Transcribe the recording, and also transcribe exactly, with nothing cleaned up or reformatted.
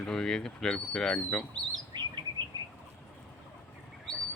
ঢুকে গিয়েছে ফুলের ভিতরে একদম।